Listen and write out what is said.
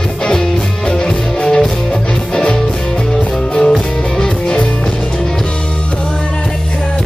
(no speech)